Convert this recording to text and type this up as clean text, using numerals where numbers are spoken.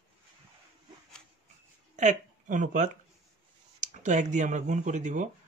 এক অনুপাত, তো এক দিয়ে আমরা গুণ করে দিব।